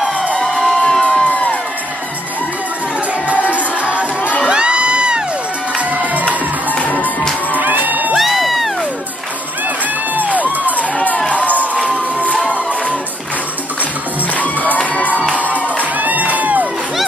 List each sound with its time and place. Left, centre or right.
0.4 s crowd: centre
1.0 s music: left
3.3 s music: right
4.5 s crowd: right
5.8 s music: right
6.2 s music: left
7.5 s music: right
8.2 s music: centre
10.1 s music: right
11.2 s crowd: left
14.3 s crowd: left
15.3 s music: right